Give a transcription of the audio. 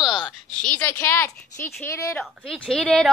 She's a cat. She cheated. She cheated.